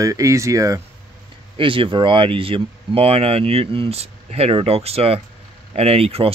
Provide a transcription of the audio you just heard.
Easier varieties, your minor, Newtons, Heterodoxa, and any cross